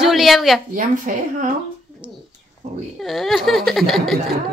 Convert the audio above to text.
Julien kìa. Dám phế không? Ui. Đã.